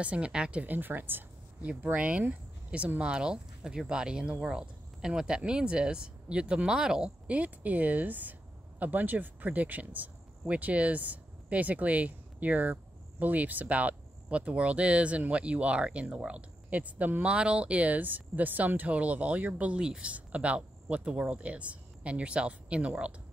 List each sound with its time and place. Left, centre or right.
0.0 s speech: right
0.7 s speech: right
2.0 s speech: right
7.2 s speech: right
17.3 s speech: right
19.8 s speech: centre
20.1 s speech: right